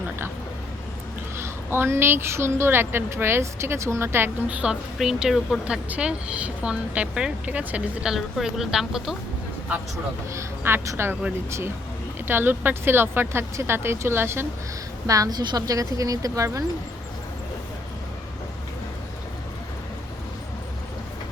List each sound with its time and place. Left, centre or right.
1.4 s a woman's voice: right
4.4 s speech: centre
4.9 s a woman's voice: centre
8.0 s a woman's voice: centre
10.3 s a woman's voice: right
12.3 s a woman's voice: right
15.0 s a woman's voice: right